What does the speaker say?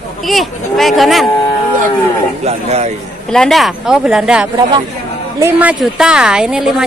Iki pegonan. Belanda. Belanda. Oh, Belanda. Berapa? 5 juta. Ini 5.